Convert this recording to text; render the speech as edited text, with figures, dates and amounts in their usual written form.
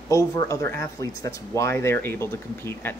over other athletes. That's why they're able to compete at